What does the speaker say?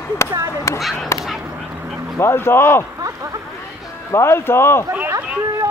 Walter! Walter!